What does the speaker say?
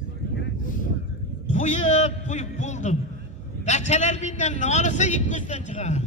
Qo'yib, qo'yib bo'ldim. Bachalar mendan nolisa ikki ko'zdan chiqar.